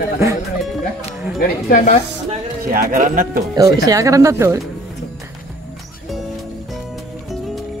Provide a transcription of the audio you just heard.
Ready, stand by. Share කරන්නත් ඕනේ. ඔව්, ෂෙයා කරන්නත් ඕනේ.